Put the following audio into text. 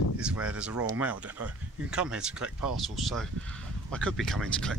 Is where there's a Royal Mail depot. You can come here to collect parcels, so I could be coming to collect